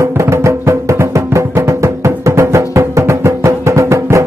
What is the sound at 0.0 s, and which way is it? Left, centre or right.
Music, right.